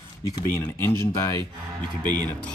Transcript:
You could be in an engine bay, you could be in a